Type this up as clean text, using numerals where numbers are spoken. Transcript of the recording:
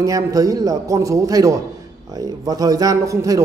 Anh em thấy là con số thay đổi. Đấy, và thời gian nó không thay đổi.